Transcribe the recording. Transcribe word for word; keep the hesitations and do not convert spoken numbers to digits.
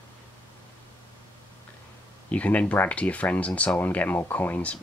You can then brag to your friends and so on, get more coins.